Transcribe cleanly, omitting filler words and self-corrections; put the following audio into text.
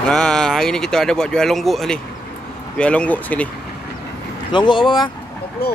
Nah, hari ni kita ada buat jual longgok sekali. Jual longgok sekali. Longgok apa bang? 40.